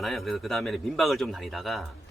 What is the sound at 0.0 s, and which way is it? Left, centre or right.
Speech, centre.